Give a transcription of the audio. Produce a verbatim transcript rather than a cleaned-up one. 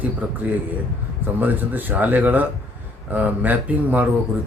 ಪ್ರಕ್ರಿಯೆಗೆ ಸಂಬಂಧಿಸಿದಂತೆ ಶಾಲೆಗಳ ಮ್ಯಾಪಿಂಗ್ ಮಾಡುವ ಕುರಿತು.